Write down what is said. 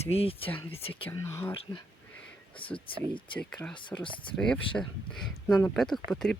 Цвіття, дивіться, яке воно гарне. Суцвіття якраз розцвивши. На напиток потрібно.